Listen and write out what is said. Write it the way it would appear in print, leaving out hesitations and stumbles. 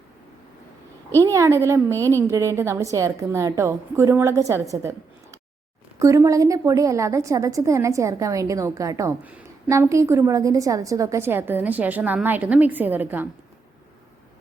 ഇനിയാണ് ഇതിലെ main ingredient നമ്മൾ ചേർക്കുന്നത് കേട്ടോ, കുരുമുളക് ചതച്ചത്. കുരുമുളകിന്റെ പൊടിയല്ലാതെ ചതച്ചത് തന്നെ ചേർക്കാൻ വേണ്ടി നോക്കുക കേട്ടോ. നമുക്ക് ഈ കുരുമുളകിന്റെ ചതച്ചതൊക്കെ ചേർത്തതിന് ശേഷം നന്നായിട്ടൊന്ന് മിക്സ് ചെയ്തെടുക്കാം.